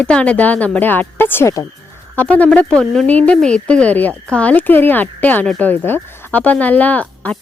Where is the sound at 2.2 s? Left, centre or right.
Left.